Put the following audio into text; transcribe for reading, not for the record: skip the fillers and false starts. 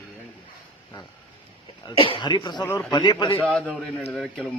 ಹರಿಪ್ರಸಾದ್ ಅವರು ಪದೇ ಪದೇ ಪ್ರಸಾದ್ ಅವರು ಏನ್ ಹೇಳಿದಾರೆ, ಕೆಲವು.